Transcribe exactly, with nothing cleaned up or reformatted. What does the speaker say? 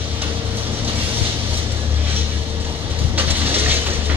(no speech)